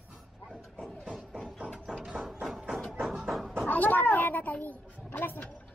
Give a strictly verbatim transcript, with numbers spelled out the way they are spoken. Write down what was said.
اشتا پیاده توي. خلاص.